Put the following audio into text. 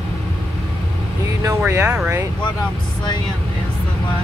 You know where you're at, right? What I'm saying is the last.